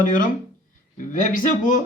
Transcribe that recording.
Alıyorum. Ve bize bu.